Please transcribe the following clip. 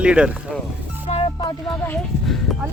Leader. पाठीमाग आहे.